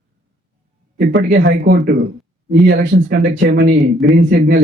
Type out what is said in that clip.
ఇప్పటికే హైకోర్టు ఈ elections conduct చేయమని గ్రీన్ సిగ్నల్.